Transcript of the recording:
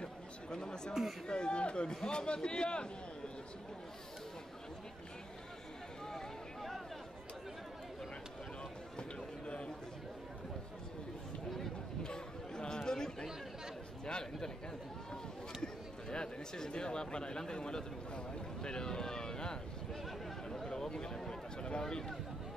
¿Cuándo me hacemos una fiesta de gin tonic? ¡Vamos, Matías! Ya, la gente le encanta. Ya, tenés ese sentido, va para adelante como el otro. Pero nada, me rompe los huevos porque está sola con.